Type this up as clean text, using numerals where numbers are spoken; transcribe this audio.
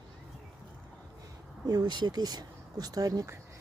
І ось якийсь кустарник.